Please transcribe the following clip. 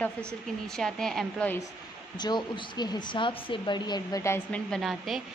Officer के नीचे आते हैं एम्प्लॉयज़, जो उसके हिसाब से बड़ी एडवर्टाइजमेंट बनाते।